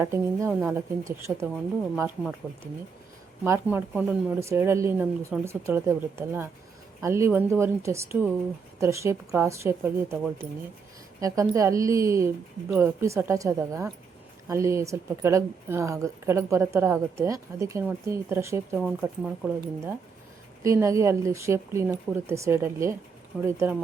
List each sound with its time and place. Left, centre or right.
0.0 s speech: centre
3.4 s speech: centre